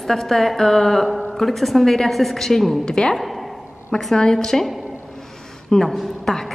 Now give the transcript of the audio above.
Představte, kolik se sem vejde asi skříní? 2? Maximálně 3? No, tak.